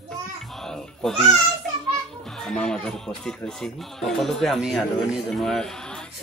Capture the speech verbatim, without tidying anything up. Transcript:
আহ, কবি আমাৰ মাজত উপস্থিত হৈছেহি। সকলোকে আমি আদৰণি জনোৱাৰ।